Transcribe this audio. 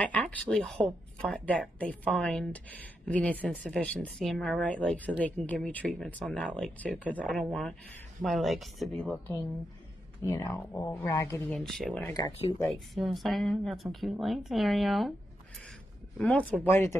I actually hope that they find venous insufficiency in my right leg so they can give me treatments on that leg too, because I don't want my legs to be looking, you know, all raggedy and shit when I got cute legs. You know what I'm saying? Got some cute legs here, yo. I'm also white at the